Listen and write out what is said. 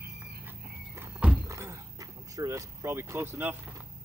I'm sure that's probably close enough.